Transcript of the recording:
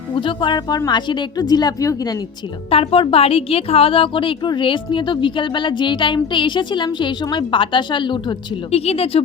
পুজো করার পর মাসির একটু জিলাপিও কিনে নিচ্ছিল। তারপর বাড়ি গিয়ে খাওয়া দাওয়া করে একটু রেস্ট নিয়ে তো বিকেলবেলা যেই টাইমটা এসেছিলাম সেই সময় বাতাসার লুট হচ্ছিল। ঠিকই দেখছো।